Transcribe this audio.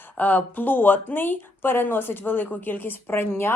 Плотний, переносить велику кількість прання.